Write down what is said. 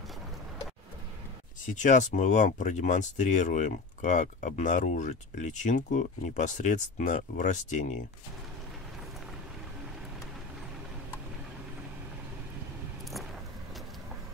Сейчас мы вам продемонстрируем, как обнаружить личинку непосредственно в растении.